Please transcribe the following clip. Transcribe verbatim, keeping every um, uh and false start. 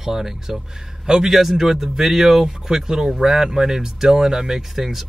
Planning. So I hope you guys enjoyed the video. Quick little rant. My name's Dylan. I make things